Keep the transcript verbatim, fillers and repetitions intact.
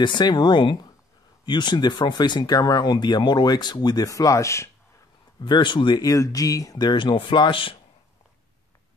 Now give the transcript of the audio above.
The same room, using the front-facing camera on the Moto X with the flash versus the L G, there is no flash.